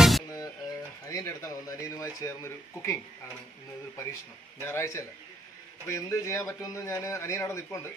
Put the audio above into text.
അനിയന്റെ അടുത്താണ് വന്നത്. അനിയനുമായി ചേർന്നൊരു കുക്കിംഗ് ആണ് ഇന്നൊരു പരീക്ഷണം. ഞായറാഴ്ചയല്ല. അപ്പോൾ എന്ത് ചെയ്യാൻ പറ്റുമെന്ന് ഞാൻ അനിയനവിടെ നിൽപ്പുണ്ട്.